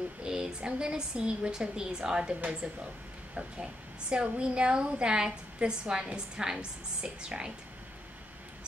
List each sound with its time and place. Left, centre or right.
0.2 s a woman's voice: centre
4.2 s a woman's voice: centre